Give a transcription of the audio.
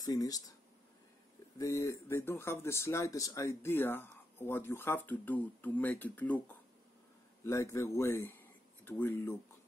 Finished, they don't have the slightest idea what you have to do to make it look like the way it will look.